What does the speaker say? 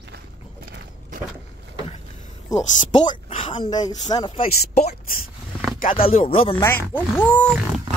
Little sport, Hyundai Santa Fe Sports. Got that little rubber mat. Woo woo.